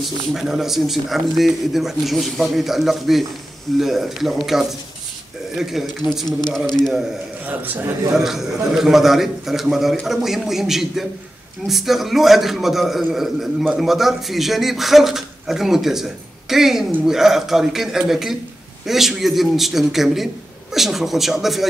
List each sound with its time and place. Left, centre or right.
0.3 s a man's voice: centre
7.4 s a man's voice: right
8.1 s a man's voice: centre